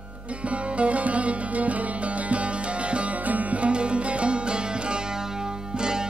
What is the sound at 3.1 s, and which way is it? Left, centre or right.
Sitar, right.